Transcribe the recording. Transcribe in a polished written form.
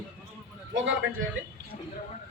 మోకాలు పెంచేయండి.